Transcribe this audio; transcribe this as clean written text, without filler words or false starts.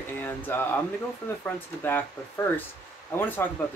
And I'm going to go from the front to the back, but first, I want to talk about the